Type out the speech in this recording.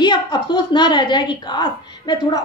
ये अफसोस ना रह जाए कि काश मैं थोड़ा।